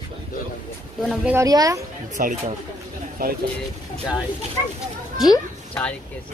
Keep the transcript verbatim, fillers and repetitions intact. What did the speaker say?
दो नब्बे का। और ये वाला? साढ़े चार। साढ़े चार। जी। चार।